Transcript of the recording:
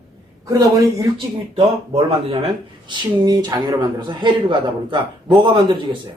그러다 보니 일찍부터 뭘 만드냐면 심리장애로 만들어서 해리로 가다 보니까 뭐가 만들어지겠어요?